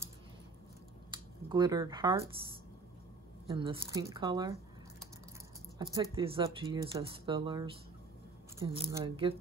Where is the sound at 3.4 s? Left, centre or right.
Centre.